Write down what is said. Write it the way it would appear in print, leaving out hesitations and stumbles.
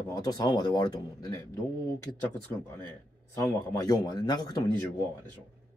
多分あと3話で終わると思うんでね、どう決着つくんかね。3話か、まあ4話ね。長くても25話でしょ。